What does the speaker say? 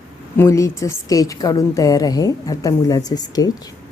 मुलीचं स्केच काढून तयार आहे. आता मुलाचं स्केच.